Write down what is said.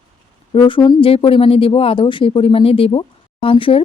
রসুন যেই পরিমাণে দিব আদাও সেই পরিমাণে দেব। মাংসের।